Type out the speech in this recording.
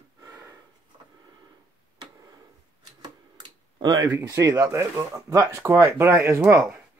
I don't know if you can see that there, but that's quite bright as well.